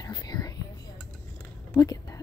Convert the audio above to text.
Interfering. Look at that.